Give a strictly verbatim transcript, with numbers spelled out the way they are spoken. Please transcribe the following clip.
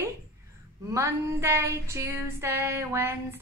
Monday, Tuesday, Wednesday.